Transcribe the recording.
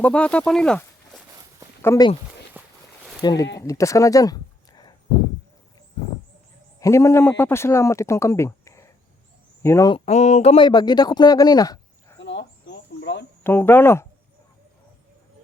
Babata pa nila. Kambing. Yan, ligtas ka na dyan. Hindi man lang magpapasalamat itong kambing. Yun ang gamay ba, gidakop na ganina. Ano? Ito, yung brown? Itong brown, oh.